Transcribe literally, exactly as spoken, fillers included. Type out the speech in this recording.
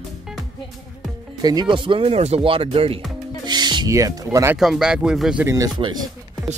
Can you go swimming or is the water dirty? Shit. When I come back, we're visiting this place.